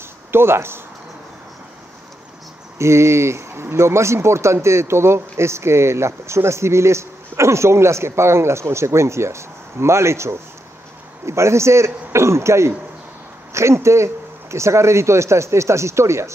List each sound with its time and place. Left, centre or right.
0.3 s speech: right
2.8 s speech: right
13.5 s a sound: right
13.7 s speech: right